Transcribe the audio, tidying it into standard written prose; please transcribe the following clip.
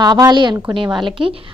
కావాలి అనుకునే వాళ్ళకి.